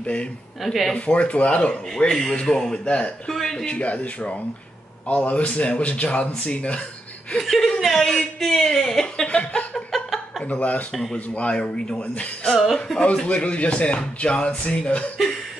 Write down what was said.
Babe. Okay. The fourth one, I don't know where you was going with that. But you got this wrong. All I was saying was John Cena. No, you didn't. And the last one was, why are we doing this? Oh. I was literally just saying John Cena.